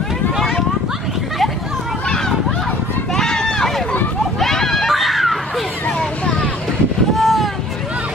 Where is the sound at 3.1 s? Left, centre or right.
Centre.